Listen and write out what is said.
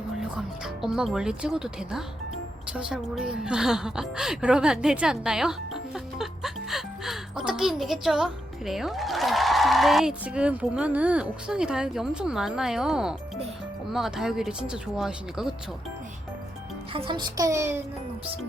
보려고 합니다. 엄마 몰래 찍어도 되나? 저 잘 모르겠는데. 그러면 안 되지 않나요? 어떻게든 되겠죠? 그래요? 근데 지금 보면은 옥상에 다육이 엄청 많아요. 네. 엄마가 다육이를 진짜 좋아하시니까 그쵸? 네. 한 30개는 넘습니다.